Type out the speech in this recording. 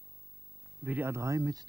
WDR 3 mit.